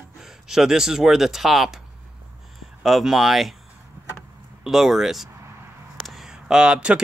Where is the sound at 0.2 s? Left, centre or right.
Centre.